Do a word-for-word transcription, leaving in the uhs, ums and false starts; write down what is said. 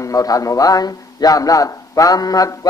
เมาทานเมาไว้ยามลาดความหัด